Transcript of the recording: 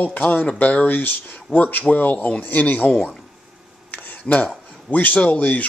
Kind of bariis, works well on any horn. Now, we sell these